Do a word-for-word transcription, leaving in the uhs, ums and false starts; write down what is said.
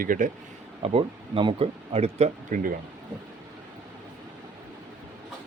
ഇരിക്കട്ടെ. അപ്പോൾ നമുക്ക് അടുത്ത പ്രിന്റ് കാണാം.